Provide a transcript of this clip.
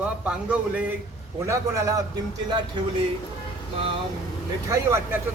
पांगवले, कोणाकोणाला दिमतीला ठेवले, मिठाई वाटण्याचं.